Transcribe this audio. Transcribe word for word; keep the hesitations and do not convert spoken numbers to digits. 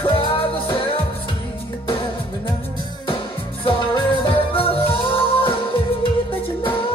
Cries herself to sleep every night. Sorry that the heartbeat that you know.